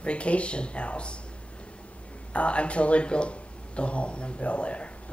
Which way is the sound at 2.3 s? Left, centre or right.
Left.